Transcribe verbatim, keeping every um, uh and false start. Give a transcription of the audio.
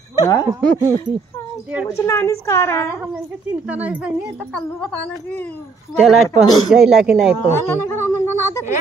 हाँ? कुछ नानी खा रहा है। हम इनके चिंता नहीं बहनी तो कल्लू बताना कि चल आज पहुँच गई कि नहीं पहुँची। ना।